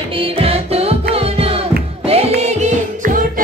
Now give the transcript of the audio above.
బ్రతుకును వెలిగించుట.